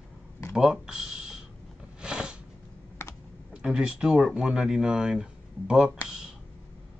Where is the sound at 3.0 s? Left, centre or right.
Left.